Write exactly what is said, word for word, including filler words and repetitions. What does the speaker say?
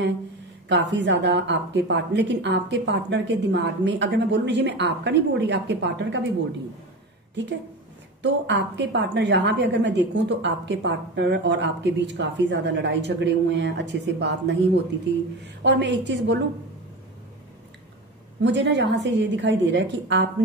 काफी ज्यादा आपके पार्टनर, लेकिन आपके पार्टनर के दिमाग में, अगर मैं बोलूं नहीं मैं आपका नहीं बोल रही, आपके पार्टनर का भी बोल रही हूँ, ठीक है। तो आपके पार्टनर यहाँ पे अगर मैं देखूं तो आपके पार्टनर और आपके बीच काफी ज्यादा लड़ाई झगड़े हुए हैं, अच्छे से बात नहीं होती थी। और मैं एक चीज बोलूं, मुझे ना यहाँ से ये दिखाई दे रहा है कि आपने।